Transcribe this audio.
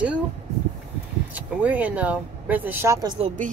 Do. We're in Resident Shoppers little B.